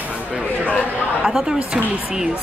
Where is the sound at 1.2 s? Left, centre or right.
Centre.